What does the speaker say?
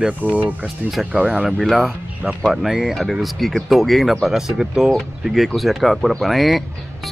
Aku casting siakap eh. Alhamdulillah dapat naik, ada rezeki ketuk geng, dapat rasa ketuk. 3 ekor siakap aku dapat naik.